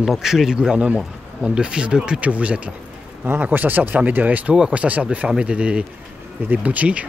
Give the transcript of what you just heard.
D'enculés du gouvernement, là. Bande de fils de pute que vous êtes là. Hein, à quoi ça sert de fermer des restos? À quoi ça sert de fermer des boutiques?